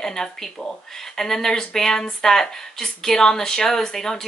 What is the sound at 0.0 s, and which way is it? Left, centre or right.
Speech, centre.